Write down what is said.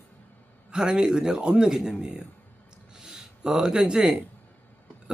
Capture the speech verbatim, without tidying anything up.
하나님의 은혜가 없는 개념이에요. 어, 그러니까 이제.